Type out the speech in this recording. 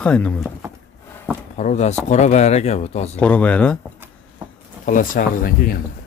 Endi bu? Parodasi qora bayir aka bu toza. Qora bayir, a? Talas shahridan kelgan.